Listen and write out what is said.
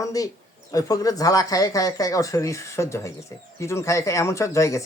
ওই ফকিরের ঝালা খায় খায় খায় ওর শরীর সহ্য হয়ে গেছে, পিটুন খায় খায় এমন সহ্য হয়ে গেছে।